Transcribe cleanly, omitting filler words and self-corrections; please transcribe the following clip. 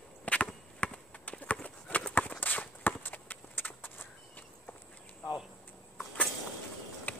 Au.